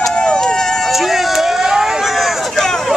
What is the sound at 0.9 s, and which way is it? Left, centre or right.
Vehicle, centre.